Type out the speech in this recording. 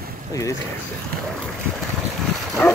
Look at this house.